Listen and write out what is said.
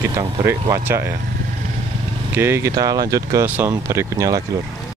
Kidang Berik Wajak ya. Oke, kita lanjut ke sound berikutnya lagi lur.